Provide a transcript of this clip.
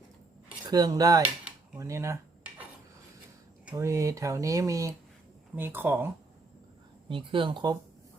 เครื่องได้วันนี้นะ พอดีแถวนี้ มีของ มีเครื่องครบ